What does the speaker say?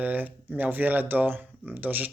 Miał wiele do życzenia.